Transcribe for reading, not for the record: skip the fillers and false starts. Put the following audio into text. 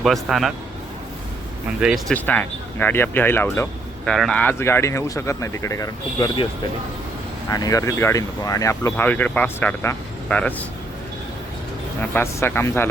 बस स्थानक म्हणजे ST stand. गाडी आपली हय लावलं, कारण आज गाडी नेऊ शकत नाही तिकडे, कारण खूप गर्दी असते आणि गर्दीत गाडी नको. आणि आपलो भाव इकडे पास काढता फारच पासचा काम झालं.